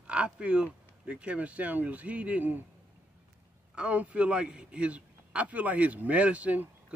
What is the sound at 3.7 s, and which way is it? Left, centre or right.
A man's voice, right.